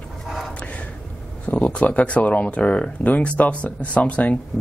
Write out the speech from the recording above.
So it looks like accelerometer doing stuff, something.